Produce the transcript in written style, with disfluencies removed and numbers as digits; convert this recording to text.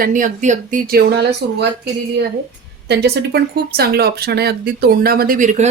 त्यांनी अगदी अगदी जेवणाला सुरुवात केलेली आहे, त्यांच्यासाठी पण खूप चांगलं ऑप्शन आहे. अगदी तोंडामध्ये विरघळत.